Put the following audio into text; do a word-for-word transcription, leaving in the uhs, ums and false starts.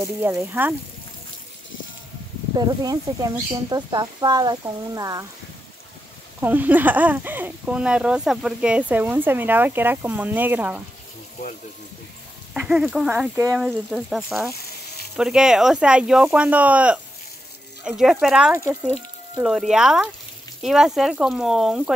Quería dejar. Pero fíjense que me siento estafada con una con una con una rosa, porque según se miraba que era como negra, ¿va? ¿Con cuál te sentís? Con aquella me siento estafada. Porque, o sea, yo cuando yo esperaba que si floreaba iba a ser como un color.